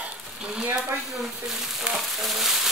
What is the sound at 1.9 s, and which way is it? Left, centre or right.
Speech, centre.